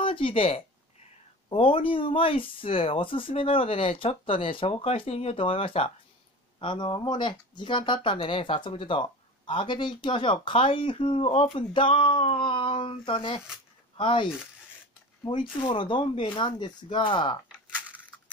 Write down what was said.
ジで、鬼うまいっす。おすすめなのでね、ちょっとね、紹介してみようと思いました。もうね、時間経ったんでね、早速ちょっと開けていきましょう。開封オープンドーンとね。はい。もういつものどん兵衛なんですが、